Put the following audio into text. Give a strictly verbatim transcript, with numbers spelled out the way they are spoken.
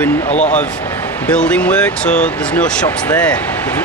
A lot of building work, so there's no shops there.